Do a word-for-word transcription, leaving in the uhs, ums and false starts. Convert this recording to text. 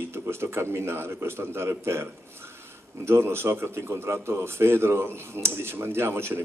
Questo camminare, questo andare per. Un giorno Socrate ha incontrato Fedro, dice: ma andiamocene.